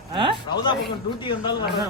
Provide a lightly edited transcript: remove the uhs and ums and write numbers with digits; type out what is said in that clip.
ரவுதா பக்கம் டியூட்டி வந்தாலும்.